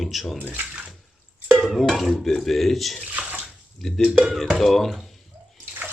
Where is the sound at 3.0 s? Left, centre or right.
Right.